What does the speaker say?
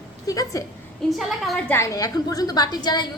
ঠিক আছে? ইনশাল্লাহ কালার যায় না এখন পর্যন্ত। বাটিক যারা।